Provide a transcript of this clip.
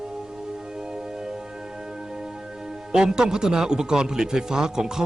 โอมต้องพัฒนาอุปกรณ์ผลิตไฟฟ้าของเขา